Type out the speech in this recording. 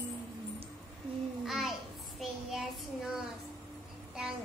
I C S nose. Tongue.